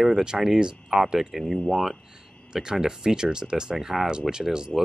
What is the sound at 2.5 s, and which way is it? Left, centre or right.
Speech, right.